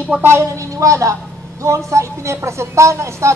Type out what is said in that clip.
Po tayo naniniwala doon sa ipinipresenta ng Estado.